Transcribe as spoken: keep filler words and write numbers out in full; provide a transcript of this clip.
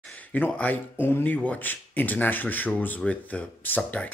You know, I only watch international shows with uh, subtitles.